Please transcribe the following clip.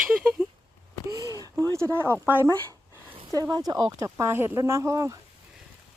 โอ้ยจะได้ออกไปไหม เจ๊ว่าจะออกจากป่าเห็ดแล้วนะเพราะว่า